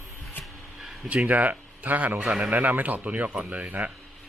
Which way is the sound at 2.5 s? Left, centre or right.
Right.